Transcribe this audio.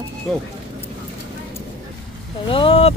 Go. Hello.